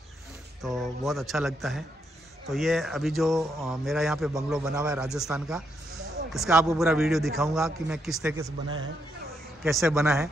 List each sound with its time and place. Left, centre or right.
0.7 s a man's voice: centre
9.6 s a man's voice: centre